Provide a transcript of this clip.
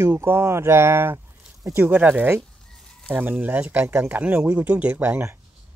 Chưa có ra rễ. Đây là mình lại cận cảnh luôn quý cô chú anh chị các bạn nè.